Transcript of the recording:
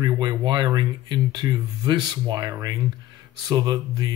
Three-way wiring into this wiring so that the